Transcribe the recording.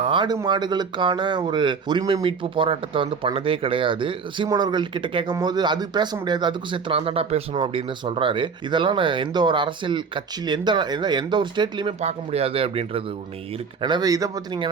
ஆடு மாடுகளுக்கான ஒரு உரிமை மீட்பு போராட்டத்தை வந்து பண்ணதே கிடையாது. சீமானவர்கள் கிட்ட கேட்கும் போது அது பேச முடியாது, அதுக்கும் சேர்த்து நான் தான்டா பேசணும் அப்படின்னு சொல்றாரு. இதெல்லாம் நான் எந்த ஒரு அரசியல் கட்சியில் எந்த ஒரு ஸ்டேட்லயுமே பார்க்க முடியாது அப்படின்றது ஒன்று இருக்கு. எனவே இதை பத்தி நீங்க